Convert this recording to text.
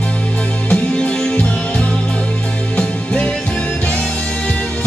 Here in my heart, there's an